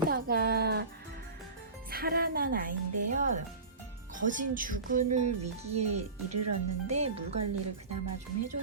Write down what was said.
다가 살아난 아이인데요. 거진 죽을 위기에 이르렀는데 물 관리를 그나마 좀 해줘서.